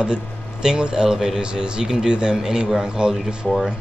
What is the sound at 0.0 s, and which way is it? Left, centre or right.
Speech, centre.